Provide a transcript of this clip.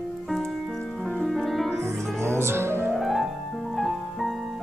Here are the walls.